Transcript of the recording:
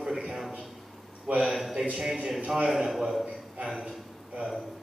Accounts where they change the entire network and